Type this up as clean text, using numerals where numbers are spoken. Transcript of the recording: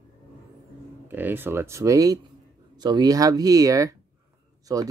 Okay, so let's wait. So we have here, so